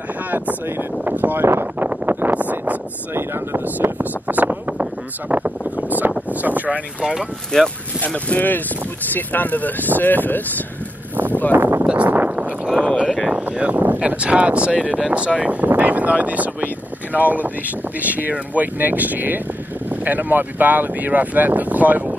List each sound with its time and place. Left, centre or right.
0.3 s speech: right
1.5 s speech: right
1.9 s a sound: right
3.2 s speech: right
4.0 s a sound: right
5.3 s speech: right
5.9 s a sound: right
6.2 s speech: right
7.5 s speech: centre
8.4 s speech: left
11.5 s speech: right
11.8 s a sound: right
13.3 s speech: right